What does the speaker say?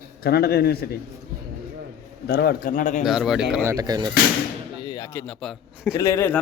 Karnataka university, Dharwad, Karnataka. Dharwad Karnataka university ಹಾಕಿದ್ನಪ್ಪ. ಇರಲಿ ಇರಲಿ.